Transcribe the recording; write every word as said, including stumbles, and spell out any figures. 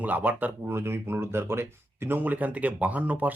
আবার তার পুরনো জমি পুনরুদ্ধার করে। তৃণমূল এখান থেকে বাহান্ন পার্সেন্ট।